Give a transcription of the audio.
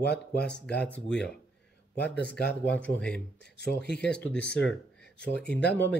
What was God's will? What does God want from him? So he has to discern. So in that moment,